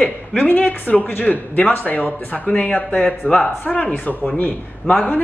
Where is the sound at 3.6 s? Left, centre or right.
Left.